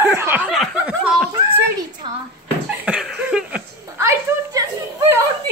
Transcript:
Called Tootie Talk. I told Jesse put on.